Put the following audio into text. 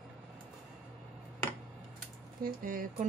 で、こ